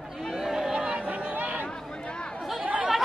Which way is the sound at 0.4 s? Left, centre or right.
Centre.